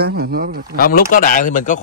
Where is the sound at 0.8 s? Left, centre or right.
Left.